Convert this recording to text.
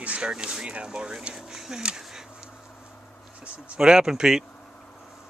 He's starting his rehab already. What happened, Pete?